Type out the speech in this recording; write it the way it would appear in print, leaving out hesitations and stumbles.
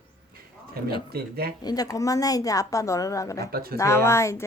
재미없지 이제? 이제 그만해. 이제 아빠 놀라 그래. 아빠 주세요. 나와 이제.